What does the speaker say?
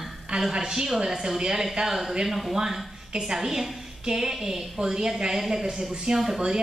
A los archivos de la seguridad del Estado del gobierno cubano, que sabía que podría traerle persecución, que podría